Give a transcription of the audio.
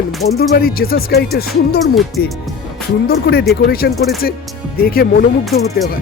বন্দরবাড়ির Jesus ক্রাইস্টের সুন্দর মূর্তি, সুন্দর করে ডেকোরেশন করেছে, দেখে মনোমুগ্ধ হতে হয়।